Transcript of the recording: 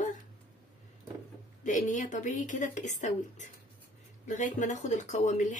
لأن هي طبيعي كده استوت لغاية ما ناخد القوام اللي.